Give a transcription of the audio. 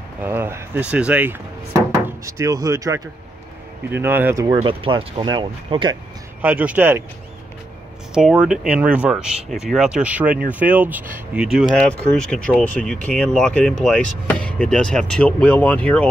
This is a steel hood tractor. You do not have to worry about the plastic on that one. Okay, hydrostatic. Forward and reverse. If you're out there shredding your fields, you do have cruise control, so you can lock it in place. It does have tilt wheel on here.